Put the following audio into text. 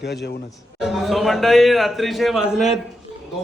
जेवणच. सो मंडळी, रात्रीचे वाजलेत.